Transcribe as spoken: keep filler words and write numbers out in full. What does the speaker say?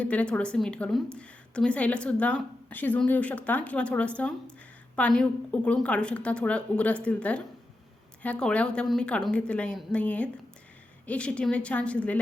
घेतलेलं आहे थोडंसं मीठ घालून. तुम्ही साईडलासुद्धा शिजवून घेऊ शकता किंवा थोडंसं पाणी उकळून काढू शकता, थोडं उग्र असतील तर. ह्या कवळ्या होत्या म्हणून मी काढून घेतलेल्या नाही आहेत. एक शिट्टीमध्ये छान शिजलेल्या.